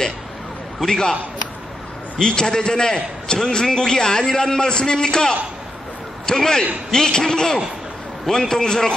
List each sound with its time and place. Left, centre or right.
0.7 s a man's voice: centre
2.1 s a man's voice: centre